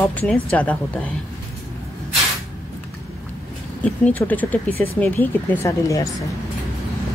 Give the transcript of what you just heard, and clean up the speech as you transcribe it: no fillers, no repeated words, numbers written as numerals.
Softness ज़्यादा होता है। इतनी छोटे छोटे पीसेस में भी कितने सारे लेयर्स हैं।